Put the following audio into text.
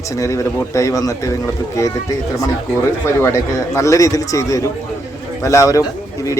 ഇവരെ ബോട്ടായി വന്നിട്ട് നിങ്ങളെ പിക്ക് ചെയ്തിട്ട് ഇത്ര മണിക്കൂർ പരിപാടിയൊക്കെ നല്ല രീതിയിൽ ചെയ്തു തരും. അപ്പോൾ എല്ലാവരും ഈ വീഡിയോ.